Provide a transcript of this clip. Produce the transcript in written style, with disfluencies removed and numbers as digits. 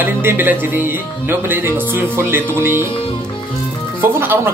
Maliden bɛɛ lajɛlen ye, n'aw bɛɛ lajɛlen ka su fɔli le tuguni. Fofana Aruna.